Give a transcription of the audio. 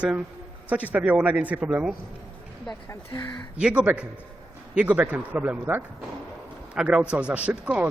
Co ci sprawiało najwięcej problemu? Backhand. Jego backhand. Jego backhand problemu, tak? A grał co, za szybko?